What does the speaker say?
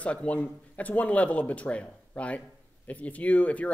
That's one level of betrayal, right? If you're